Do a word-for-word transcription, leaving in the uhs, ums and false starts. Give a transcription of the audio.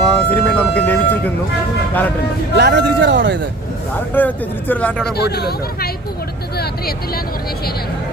Cinema നമുക്ക് ലഭിച്ചിരിക്കുന്നു ലാലേട്ടന്റെ. ലാലേട്ടൻ തിരിച്ചുവരവാണോ ഇത്? ലാലേട്ടൻ തിരിച്ചൊരു ലാലേട്ടൻ അവിടെ പോയിട്ടില്ലല്ലോ. ഹൈപ്പ് കൊടുത്തത് അത്ര എത്തില്ല എന്ന് പറഞ്ഞാൽ ശരിയാണ്.